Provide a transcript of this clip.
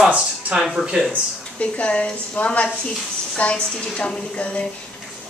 Trust Time for Kids? Because one of my science teacher told me to go there.